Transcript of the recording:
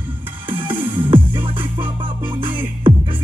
(no speech)